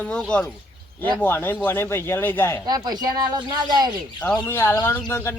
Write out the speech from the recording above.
હું કરું? એ બોને બોને પૈસા લઈ જાય. ત્યાં પૈસા ના આલો તો ના જાય રે. હવે હું હાલવાનું જ બંધ કરી.